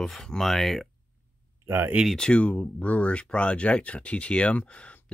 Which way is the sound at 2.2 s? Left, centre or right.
Left.